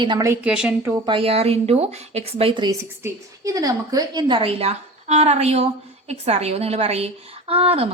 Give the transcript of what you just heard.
നമ്മളെ equation 2 pi r into x by 360. ഇതിൽ നമുക്ക് എന്തറിയില്ല? ആർ അറിയോ? എക്സ് അറിയോ? നിങ്ങൾ പറയേ. ആർ.